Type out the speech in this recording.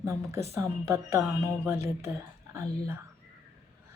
നമുക്ക് സമ്പത്താണോ വലുത്? അല്ല.